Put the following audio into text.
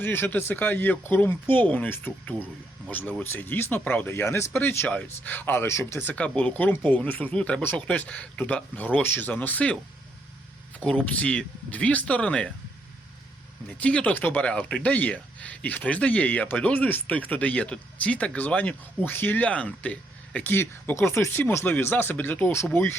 Що ТЦК є корумпованою структурою. Можливо, це дійсно правда, я не сперечаюсь. Але щоб ТЦК було корумпованою структурою, треба, щоб хтось туди гроші заносив. В корупції дві сторони. Не тільки той, хто бере, а хто й дає. І хтось дає. І я підозрюю, що той, хто дає, то ці так звані ухилянти, які використовують всі можливі засоби для того, щоб.